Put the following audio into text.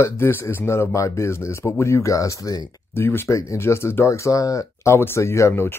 But this is none of my business. But what do you guys think? Do you respect Injustice Darkseid? I would say you have no choice.